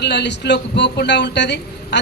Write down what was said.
లిస్టులోకి పోకుండా ఉంటుంది.